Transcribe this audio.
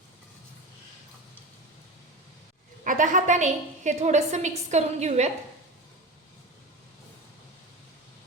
आता हाताने हे थोडंसं मिक्स करून घेऊयात.